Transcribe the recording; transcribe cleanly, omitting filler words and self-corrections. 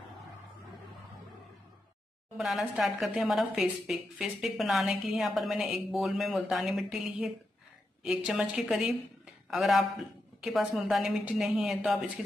बनाना start करते हैं हमारा face pack. Face pack बनाने के लिए यहाँ पर मैंने एक बोल में मुल्तानी मिट्टी ली है 1 चम्मच के करीब। अगर आपके पास मुल्तानी मिट्टी नहीं है तो आप इसकी